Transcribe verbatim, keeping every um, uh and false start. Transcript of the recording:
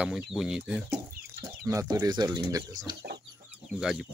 Muito bonito, viu? A natureza é linda, pessoal. Um lugar de